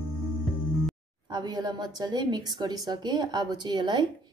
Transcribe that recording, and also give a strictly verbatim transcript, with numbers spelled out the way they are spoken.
अब यसलाई मजाले मिक्स गरिसके। अब चाहिँ यसलाई।